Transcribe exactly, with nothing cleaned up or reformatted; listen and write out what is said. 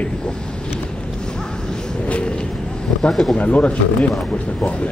Eh, notate come allora ci tenevano a queste cose.